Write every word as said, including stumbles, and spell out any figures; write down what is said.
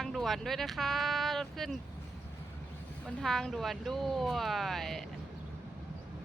างด่วนด้วยนะคะ รถขึ้น บนทางด่วนด้วย